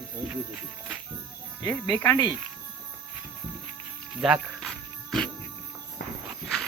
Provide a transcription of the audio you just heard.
એ બે કાંડી. જાક.